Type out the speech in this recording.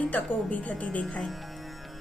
તકો ઊભી થતી દેખાય.